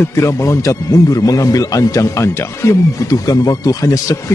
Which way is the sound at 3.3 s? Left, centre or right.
Left.